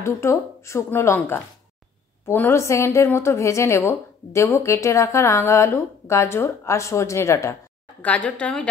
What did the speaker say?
দুটো শুকনো লঙ্কা। 15 সেকেন্ডের মতো ভেজে নেব। দেবো কেটে রাখা রাঙা আলু, গাজর আর সজনে ডাঁটা। গাজরটা আমি